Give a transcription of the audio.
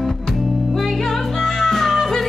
When your love.